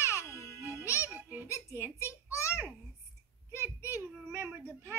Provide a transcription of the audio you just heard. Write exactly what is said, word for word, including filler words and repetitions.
We made it through the dancing forest. Good thing we remembered the